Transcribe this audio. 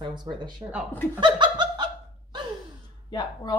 I always wear this shirt. Oh. Okay. Yeah, we're all.